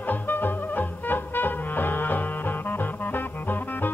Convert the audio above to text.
(no speech)